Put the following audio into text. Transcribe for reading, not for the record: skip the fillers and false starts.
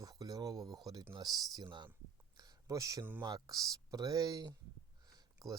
Двохкольорова виходить у нас стіна. Розчин Max Spray.